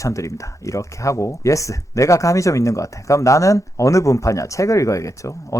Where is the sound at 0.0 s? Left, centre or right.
Left.